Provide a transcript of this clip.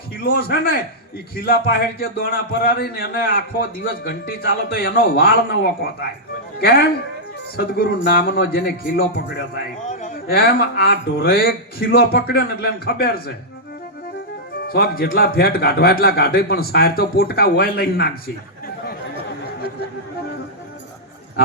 ખીલો છે ને, એ ખીલા પાસે જે દોણા પરારીને એને આખો દિવસ ઘંટી ચાલો તો એનો વાળ ન વકો થાય. કેમ? સદગુરુ નામનો જેને ખીલો પકડ્યો થાય. એમ આ ઢોરે ખીલો પકડ્યો ને એટલે એને ખબર છે, શોખ જેટલા ફેટ કાઢવા એટલા કાઢે, પણ સાયર તો પોટકા હોય લઈને નાખશે.